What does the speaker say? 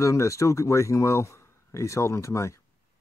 Them, they're still working well. He sold them to me.